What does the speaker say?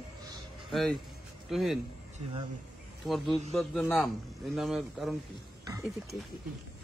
এই তুহিন, তোমার দুধ নাম, এই নামের কারণ কি? এদিকে।